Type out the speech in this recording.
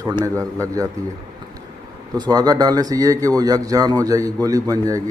छोड़ने लग जाती है। तो सुहागा डालने से ये है कि वो यकजान हो जाएगी, गोली बन जाएगी।